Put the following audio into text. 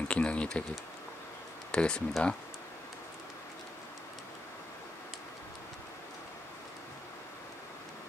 기능이 되겠습니다.